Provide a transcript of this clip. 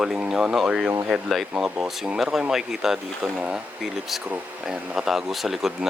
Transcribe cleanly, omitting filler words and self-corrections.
Nyo, no, or yung headlight, mga bossing, meron kayong makikita dito na Phillips screw. Ayan, nakatago sa likod.